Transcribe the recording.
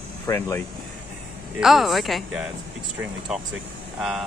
Friendly. Oh, okay. Yeah, it's extremely toxic.